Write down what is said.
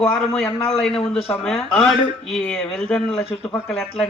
వారము ఎన్నాళ్ళైనా ఉంది స్వామి. ఆడు. ఈ వెల్దన్నల చుట్టుపక్కల ఎట్లా?